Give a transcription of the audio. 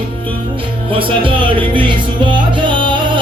ಹೊಸ ಗಾಳಿ ಬೀಸುವಾಗ.